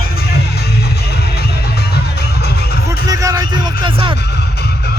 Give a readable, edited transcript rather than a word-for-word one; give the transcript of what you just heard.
कुठली करायची फक्त सांग.